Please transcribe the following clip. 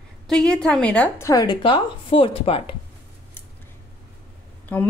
तो ये था मेरा थर्ड का फोर्थ पार्ट।